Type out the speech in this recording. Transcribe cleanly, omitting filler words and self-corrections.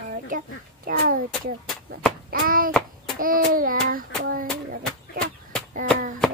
Đây là hoa.